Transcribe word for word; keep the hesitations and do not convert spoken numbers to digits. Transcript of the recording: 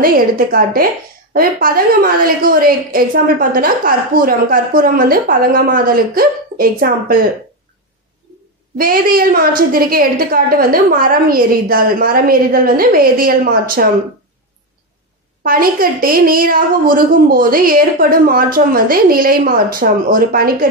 எடுத்துக்காட்டு. அதே பதங்கமாதலுக்கு ஒரு எக்ஸாம்பிள் பார்த்தோம்னா கற்பூரம். கற்பூரம் வந்து பதங்கமாதலுக்கு எக்ஸாம்பிள். வேதியியல் மாற்றத்திற்கு எடுத்துக்காட்டு வந்து மரம் எரிதல். மரம் எரிதல் வந்து வேதியியல் மாற்றம். பனிக்கட்டி நீராக உருகும் போது ஏற்படும் மாற்றம் வந்து நிலை மாற்றம். ஒரு பனிக்கட்டி.